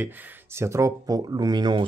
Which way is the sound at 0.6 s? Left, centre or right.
Right.